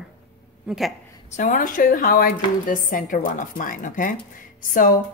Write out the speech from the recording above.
Okay, so I want to show you how I do this center one of mine, okay? So